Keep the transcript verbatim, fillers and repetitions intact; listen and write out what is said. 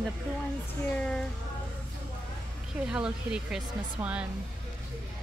The Pooh ones here. Cute Hello Kitty Christmas one.